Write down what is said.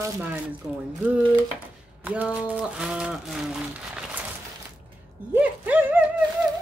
Mine is going good. Y'all, yeah.